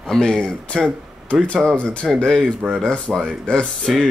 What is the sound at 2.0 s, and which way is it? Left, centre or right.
Speech, centre.